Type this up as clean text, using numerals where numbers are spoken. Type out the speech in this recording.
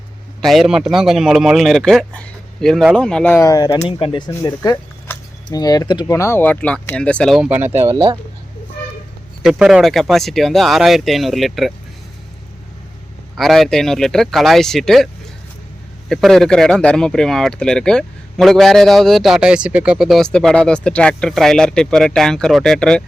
Tyre மட்டும்தான் கொஞ்சம் மொழு மொழுன்னு இருக்குது. இருந்தாலும் நல்லா ரன்னிங் கண்டிஷனில் இருக்குது. நீங்கள் எடுத்துகிட்டு போனால் ஓட்டலாம், எந்த செலவும் பண்ண தேவையில்ல. டிப்பரோட கெப்பாசிட்டி வந்து 6500 லிட்ரு. 6500 லிட்ரு கலாய் சீட்டு. டிப்பர் இருக்கிற இடம் தருமபுரி மாவட்டத்தில் இருக்குது. உங்களுக்கு வேறு ஏதாவது டாடா ஏஸ் பிக்கப்பு, தோஸ்து, படா தோஸ்து, tractor, trailer, tipper, tank, rotator.